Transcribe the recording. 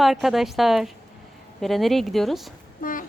Arkadaşlar. Bera, nereye gidiyoruz?